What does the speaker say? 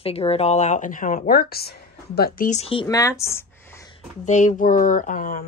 Figure it all out and how it works. But these heat mats, they were